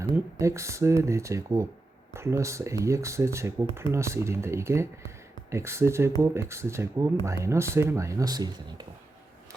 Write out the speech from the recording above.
X 4제곱 플러스 ax 제곱 플러스 1인데 이게 x제곱 x제곱 마이너스 1 마이너스 1 되는 경우.